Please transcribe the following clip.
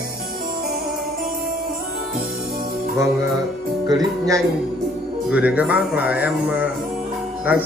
Vâng, clip nhanh gửi đến các bác là em đang.